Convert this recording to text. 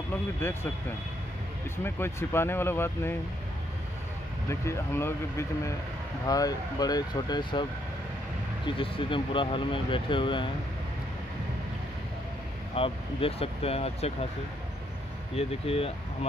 आप लोग भी देख सकते हैं, इसमें कोई छिपाने वाला बात नहीं है। देखिए हम लोगों के बीच में भाई बड़े छोटे सब किस स्थिति में बुरा हाल में बैठे हुए हैं, आप देख सकते हैं अच्छे खासे। ये देखिए।